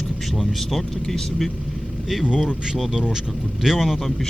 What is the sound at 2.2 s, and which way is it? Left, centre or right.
Speech, centre.